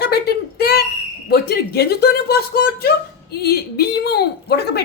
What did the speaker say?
ఉడకబెట్టితే వచ్చిన గంజితోనే పోసుకోవచ్చు. ఈ బియ్యము.